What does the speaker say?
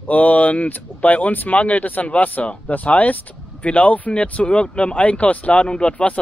Und bei uns mangelt es an Wasser. Das heißt, wir laufen jetzt zu irgendeinem Einkaufsladen, um dort Wasser